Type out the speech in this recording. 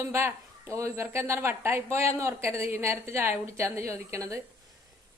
ഓ, ഇവർക്ക് എന്താണ് വട്ടായി പോയാന്ന് ഓർക്കരുത് ഈ നേരത്തെ ചായ കുടിച്ചാന്ന് ചോദിക്കണത്.